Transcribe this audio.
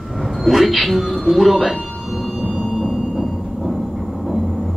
Uliční úroveň.